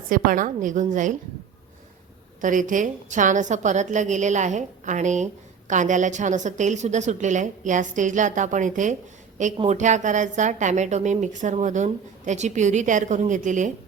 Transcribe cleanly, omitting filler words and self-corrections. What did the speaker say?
कच्चेपणा निघून जाईल. तर इथे छान असं परतलं गेलेलं आहे आणि कांद्याला छान असं तेलसुद्धा सुटलेलं आहे. या स्टेजला आता आपण इथे एक मोठ्या आकाराचा टॅमॅटो मी मिक्सरमधून त्याची प्युरी तयार करून घेतलेली आहे.